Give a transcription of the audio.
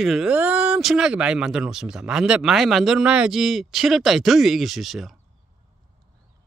엄청나게 많이 만들어 놓습니다. 많이 만들어 놔야지 7월달에 더위에 이길 수 있어요.